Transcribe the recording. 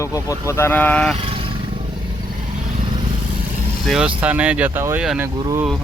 લોકો પોતપોતાના દેવસ્થાને જતા હોય અને ગુરુ.